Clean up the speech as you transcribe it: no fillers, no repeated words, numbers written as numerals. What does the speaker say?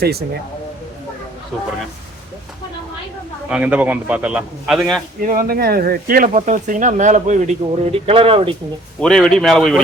சைஸுங்க. சூப்பருங்க. வாங்க இந்த பக்கம் வந்து பார்த்துடலாம். அதுங்க இது வந்துங்க கீழே பற்ற வச்சீங்கன்னா மேலே போய் வெடிக்கும். ஒரு வெடி கிளறா வெடிக்குங்க. ஒரே வெடி மேலே போய்.